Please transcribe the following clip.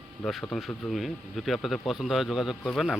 10 শতাংশ জমি। যদি আপনাদের পছন্দ হয় যোগাযোগ করবেন।